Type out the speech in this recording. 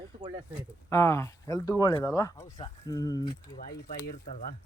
ಒಳ್ಳೆ ಸರ್ ಇದು. ಹಾಂ, ಹೆಲ್ತ್ಗೂ ಒಳ್ಳೇದಲ್ವಾ? ಹೌದು ಸರ್. ಹ್ಞೂ. ಈ ವಾಯಿ ಪಾಯಿ ಇರುತ್ತಲ್ವಾ?